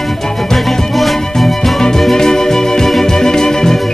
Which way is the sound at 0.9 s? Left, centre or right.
Centre.